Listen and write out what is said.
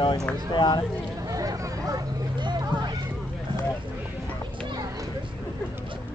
Stay on it.